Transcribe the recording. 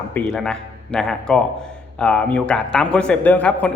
ปีแล้วนะฮะก็ มีโอกาสตามคอนเซปต์เดิมครับคน